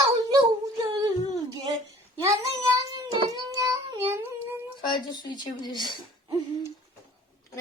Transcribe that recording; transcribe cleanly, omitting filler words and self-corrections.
Yandım yandım yandım yandım yandım yandım. Sadece su içebilirsin.